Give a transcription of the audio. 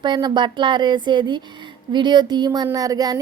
పైన బట్టలు ఆరేసేది వీడియో తీయమన్నారు కానీ.